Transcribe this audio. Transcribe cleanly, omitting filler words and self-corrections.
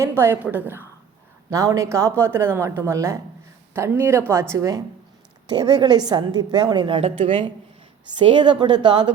ஏன் பயப்படுகிறான்? நான் உன்னை காப்பாற்றுறது மட்டுமல்ல, தண்ணீரை பாய்ச்சுவேன், தேவைகளை சந்திப்பேன், உன்னை நடத்துவேன், சேதப்படுத்தாத.